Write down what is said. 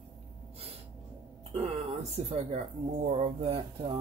Let's see if I got more of that.